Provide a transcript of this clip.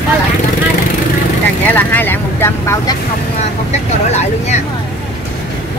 Càng nhẹ là 2 lạng 100, bao chắc không chắc cho đổi lại luôn nha.